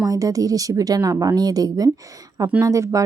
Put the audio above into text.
ময়দা দিয়ে রেসিপিটা না বানিয়ে দেখবেন, আপনাদের বাড়ি।